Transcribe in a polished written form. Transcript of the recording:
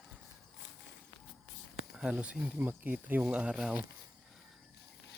Halos hindi makita yung araw.